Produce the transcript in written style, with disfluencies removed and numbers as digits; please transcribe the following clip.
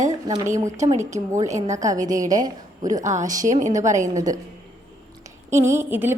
നമ്മുടെ ഈ മുറ്റമടിക്കുമ്പോൾ എന്ന കവിതയുടെ ഒരു ആശയം എന്ന് പറയുന്നത്. ഇനി ഇതിൽ